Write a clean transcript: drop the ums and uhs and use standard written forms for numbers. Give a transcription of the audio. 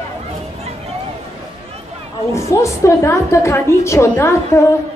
Au fost odată ca niciodată.